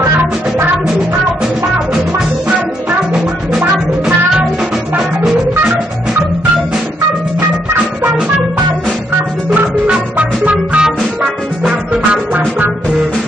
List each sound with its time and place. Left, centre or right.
0.0 s music: right
9.5 s music: centre
11.9 s music: centre